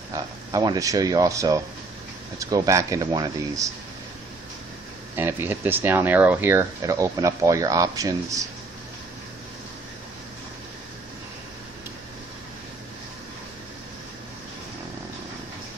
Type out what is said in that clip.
I wanted to show you also, let's go back into one of these. And if you hit this down arrow here, it'll open up all your options.